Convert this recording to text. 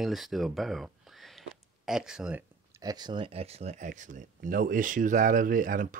Stainless steel barrel. Excellent, excellent, excellent, excellent. No issues out of it. I done